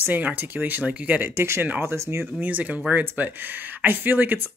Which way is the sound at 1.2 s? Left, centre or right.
Right.